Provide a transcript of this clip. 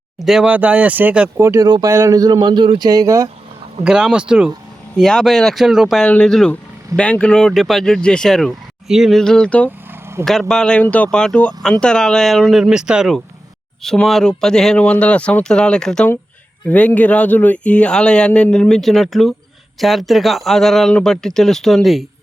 దేవాదాయ శాఖ కోటి రూపాయల నిధులు మంజూరు చేయగా గ్రామస్తులు 50 లక్షల రూపాయల నిధులు బ్యాంకులో డిపాజిట్ చేశారు. ఈ నిధులతో గర్భాలయంతో పాటు అంతరాలయాలు నిర్మిస్తారు. సుమారు 1500 సంవత్సరాల క్రితం వేంగి రాజులు ఈ ఆలయాన్ని నిర్మించినట్లు చారిత్రక ఆధారాలను బట్టి తెలుస్తోంది.